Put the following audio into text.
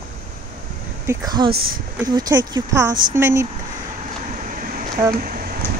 because it will take you past many.